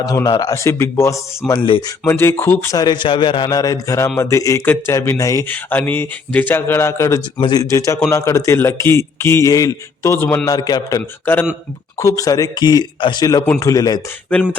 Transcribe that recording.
होणार असे big boss म्हणले. म्हणजे खूप साऱ्या चाव्या राहणार आहेत घरामध्ये, एकच चाबी नाही. आणि ज्याच्याकडाकडं म्हणजे ज्याच्या कोणाकडे ते लकी की येईल तोच बनणार कॅप्टन, कारण खूप सारे की असे लपून ठेवलेले आहेत. वेल.